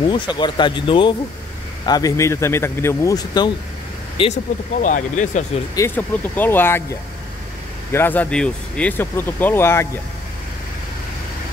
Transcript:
Murcho, agora tá de novo. A vermelha também tá com pneu murcho. Então, esse é o protocolo Águia, beleza, senhoras e senhores? Este é o protocolo Águia. Graças a Deus. Este é o protocolo Águia.